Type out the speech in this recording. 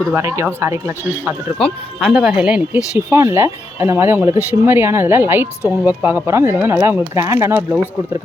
புது variety of saree collections பார்த்துட்டு இருக்கோம். அந்த வகையில் இன்றைக்கி ஷிஃபானில் அந்த மாதிரி உங்களுக்கு ஷிம்மரியான அதில் light stone work பார்க்க போகிறோம். இதில் வந்து நல்லா உங்களுக்கு கிராண்டான ஒரு ப்ளவுஸ் கொடுத்துருக்காங்க.